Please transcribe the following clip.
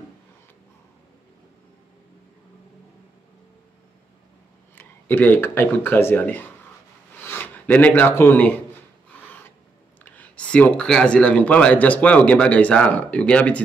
Epi iPod kraze ale. Lè nèg la konnen se yon kraze la vin pran, paske dyaspora yo gen bagay sa, yo gen abitid.